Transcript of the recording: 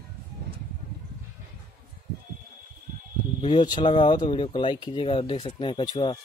Video अच्छा लगा हो तो वीडियो को लाइक कीजिएगा। और देख सकते हैं कछुआ।